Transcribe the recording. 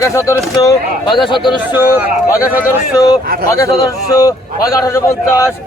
1700, বাঘা 1700, বাঘা 1700, বাঘা 1700, বাঘা 1850।